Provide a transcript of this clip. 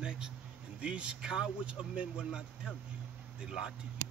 Next, and these cowards of men will not tell you. They lie to you.